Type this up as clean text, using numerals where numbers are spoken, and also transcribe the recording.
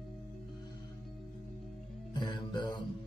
And